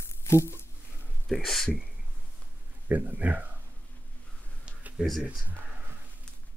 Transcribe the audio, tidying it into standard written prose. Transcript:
Boop. They see in the mirror? Is it?